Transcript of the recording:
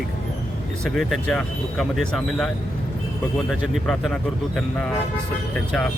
हे सगळे त्यांच्या दुःखामध्ये सामील आहे. भगवंताच्यांनी प्रार्थना करतो त्यांना त्यांच्या.